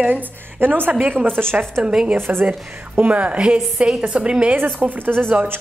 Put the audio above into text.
Antes, eu não sabia que o MasterChef também ia fazer uma receita sobre mesas com frutas exóticas.